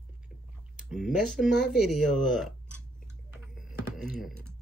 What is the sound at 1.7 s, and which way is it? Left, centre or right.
Chewing, centre.